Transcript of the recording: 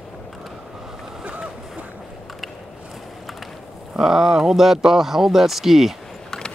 Hold that ski.